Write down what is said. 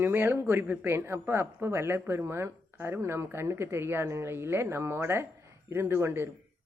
இனிமேலும் குறிப்பிப்பேன். அப்போ வள்ளற்பெருமான் யாரும் நம் கண்ணுக்கு தெரியாத நிலையில் நம்மோட இருந்து கொண்டு.